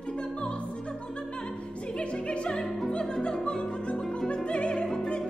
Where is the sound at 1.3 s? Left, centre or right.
Left.